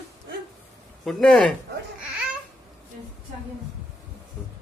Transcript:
उठ ना.